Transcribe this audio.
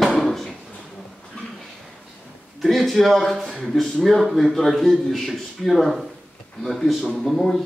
Третий акт бессмертной трагедии Шекспира написан мной.